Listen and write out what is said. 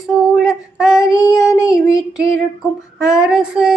சூழ அரியணை வீற்றிருக்கும் அரச.